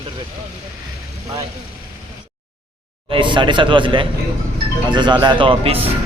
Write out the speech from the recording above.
नंतर भेटतो, बाय. 7:30 वाजले, माझं झालं आता ऑफिस.